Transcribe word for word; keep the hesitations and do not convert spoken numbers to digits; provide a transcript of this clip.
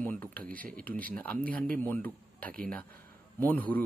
মন দুখ থাকিছে, এইটো নিচিনা আপনি খান বি মন দুখ থাকি না মন সৰু।